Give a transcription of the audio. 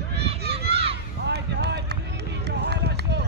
Haide, haide, nu-i nimic, hai la joc!